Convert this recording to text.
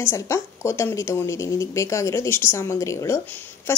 ಸ್ವಲ್ಪ ಕೊತ್ತಂಬರಿ ತೊಗೊಂಡಿದ್ದೀನಿ. ಇದಕ್ಕೆ ಬೇಕಾಗಿರೋದು ಇಷ್ಟು ಸಾಮಗ್ರಿಗಳು. ಫಸ್ಟ್.